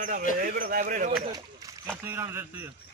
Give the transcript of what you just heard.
এই বেটা।